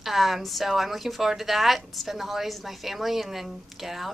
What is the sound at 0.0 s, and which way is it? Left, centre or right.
A woman's voice, centre.